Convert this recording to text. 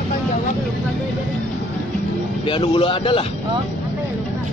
Jawab lupa gue jadi. Di anu gula ada lah. Oh, apa ya lupa.